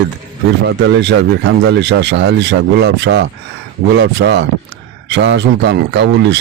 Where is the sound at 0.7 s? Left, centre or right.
Right.